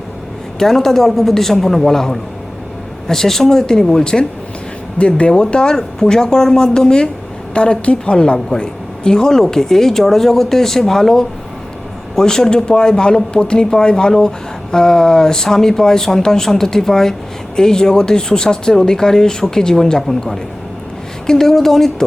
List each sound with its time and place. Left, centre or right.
0.6 s speech: centre